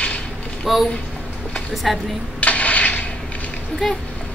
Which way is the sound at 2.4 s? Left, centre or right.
Left.